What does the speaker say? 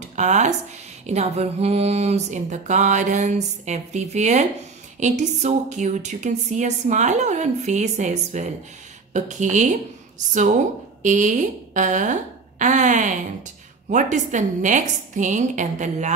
us in our homes, in the gardens, everywhere. It is so cute. You can see a smile on her face as well. Okay, so A, ant. What is the next thing and the